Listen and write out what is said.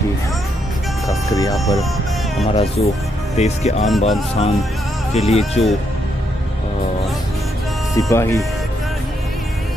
खासकर यहाँ पर हमारा जो देश के आन बान शान के लिए जो सिपाही।